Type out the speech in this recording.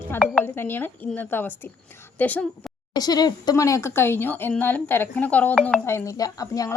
അതുപോലെ തന്നെയാണ് ഇന്നത്തെ അവസ്ഥ. അത്യാവശ്യം ഒരു 8 മണിയൊക്കെ കഴിഞ്ഞു. എന്നാലും തിരക്കിന് കുറവൊന്നും ഉണ്ടായിരുന്നില്ല. അപ്പം ഞങ്ങൾ